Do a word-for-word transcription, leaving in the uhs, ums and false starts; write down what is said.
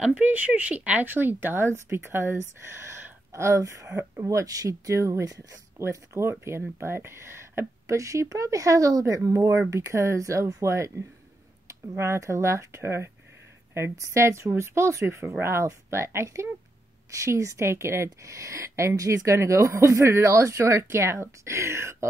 I'm pretty sure she actually does because of her, what she do with with Scorpion, but but she probably has a little bit more because of what Veronica left her had said was supposed to be for Ralph, but I think she's taking it and she's gonna go over it all short counts.